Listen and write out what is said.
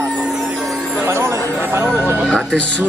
A Tessore.